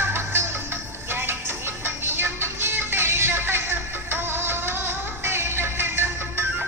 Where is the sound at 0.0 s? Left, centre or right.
Right.